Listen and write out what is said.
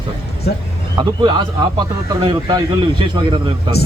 Sir? ಅದಕ್ಕೂ ಆ ಪಾತ್ರದ ಥರನೇ ಇರುತ್ತಾ, ಇದರಲ್ಲಿ ವಿಶೇಷವಾಗಿ ಏನಾದರೂ ಇರುತ್ತಾ ಅಂತ?